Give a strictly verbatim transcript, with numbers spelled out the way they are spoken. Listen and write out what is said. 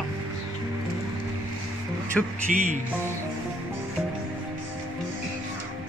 Chuck E.